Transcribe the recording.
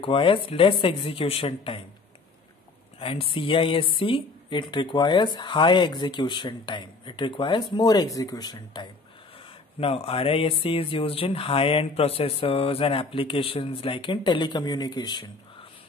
Requires less execution time, and CISC, it requires high execution time. It requires more execution time. Now RISC is used in high-end processors and applications like in telecommunication.